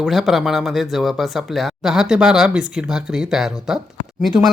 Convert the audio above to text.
एवढ्या प्रमाणामध्ये जवळपास आपल्या 10 ते 12 बिस्किट भाकरी तयार होतात. मी तुम्हाला